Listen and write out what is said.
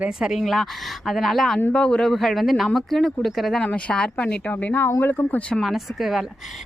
சரிங்களா? அதனால் அன்பா உறவுகள் வந்து நமக்குன்னு கொடுக்குறத நம்ம ஷேர் பண்ணிட்டோம் அப்படின்னா அவங்களுக்கும் கொஞ்சம் மனசுக்கு.